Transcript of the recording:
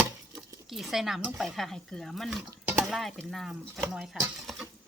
กี่ใส่น้ำลงไปค่ะ ให้เกลือมันละลายเป็นน้ำจักหน่อยค่ะ